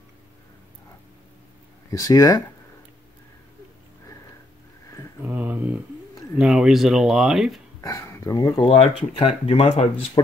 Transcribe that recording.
You see that? Now, is it alive? Doesn't look alive to me. Do you mind if I just put